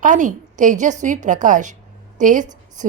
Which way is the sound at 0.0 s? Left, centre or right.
Right.